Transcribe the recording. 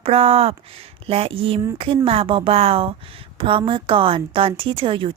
รอบๆ และยิ้มขึ้นมาเบาๆ เพราะเมื่อก่อนตอนที่เธออยู่